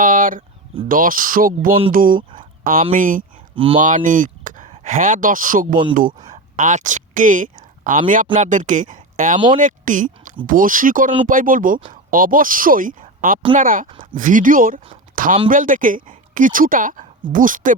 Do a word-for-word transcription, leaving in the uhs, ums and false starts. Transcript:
আর দর্শক বন্ধু, আমি মানিক। হ্যাঁ দর্শক বন্ধু, আজকে আমি আপনাদেরকে এমন একটি বশীকরণ উপায় বলবো, অবশ্যই আপনারা ভিডিওর থাম্বনেল দেখে কিছুটা বুঝতে।